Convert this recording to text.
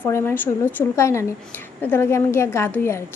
পরে মানে শরীরও চুলকায় না নি, তো তার লাগি আমি গিয়া গা ধুই আর কি।